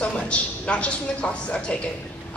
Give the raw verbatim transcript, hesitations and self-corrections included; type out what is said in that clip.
So much, not just from the classes I've taken.